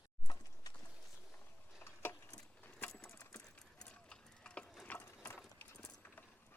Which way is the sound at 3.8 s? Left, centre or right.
Centre.